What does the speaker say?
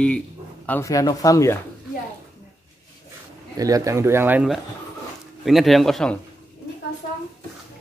Alviano Farm ya? Iya. Kita lihat yang induk yang lain, Mbak. Ini ada yang kosong. Ini kosong.